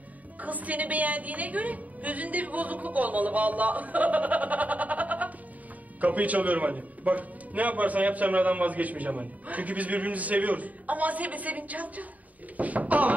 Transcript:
Kız seni beğendiğine göre gözünde bir bozukluk olmalı vallahi. Kapıyı çalıyorum anne. Bak ne yaparsan yap Semra'dan vazgeçmeyeceğim anne. Çünkü biz birbirimizi seviyoruz. Aman sevin sevin, çal çal.